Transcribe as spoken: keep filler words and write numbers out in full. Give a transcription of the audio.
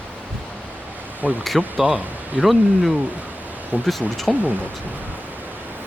어, 이거 귀엽다. 이런 류 원피스 우리 처음 보는 것 같은데.